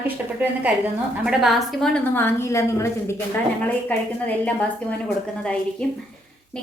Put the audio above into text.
ഇഷ്ടപ്പെട്ടു എന്ന് കരുതുന്നു. നമ്മുടെ ബാസ്കിമോനൊന്നും വാങ്ങിയില്ല നിങ്ങൾ ചിന്തിക്കേണ്ട. ഞങ്ങൾ ഈ കഴിക്കുന്നതെല്ലാം ബാസ്കിമോന് കൊടുക്കുന്നതായിരിക്കും.